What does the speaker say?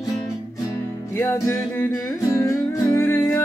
Ya dönülür.